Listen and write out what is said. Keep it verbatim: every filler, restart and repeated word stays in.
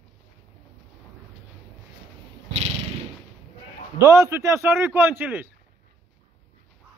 Дос, у тебя шары кончились.